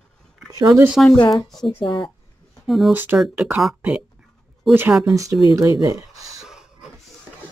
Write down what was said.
Draw this line back like that, and we'll start the cockpit, which happens to be like this.